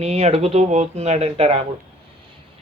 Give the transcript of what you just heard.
అడుగుతూ పోతున్నాడంట రాముడు.